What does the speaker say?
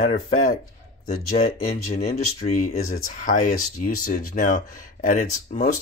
Matter of fact, the jet engine industry is its highest usage. Now, at its most